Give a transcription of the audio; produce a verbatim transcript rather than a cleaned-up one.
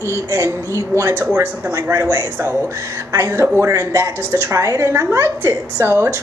Eat, and he wanted to order something like right away. So I ended up ordering that just to try it, and I liked it. So.